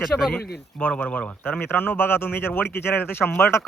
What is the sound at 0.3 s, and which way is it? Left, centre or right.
Speech, left.